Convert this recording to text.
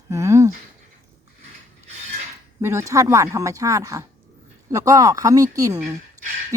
มีรสชาติหวานธรรมชาติค่ะ แล้วก็เขามีกลิ่น